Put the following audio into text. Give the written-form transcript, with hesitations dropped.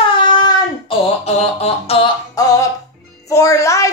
Oh, up. For life.